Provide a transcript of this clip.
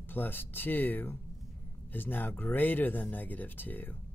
plus 2 is now greater than negative 2.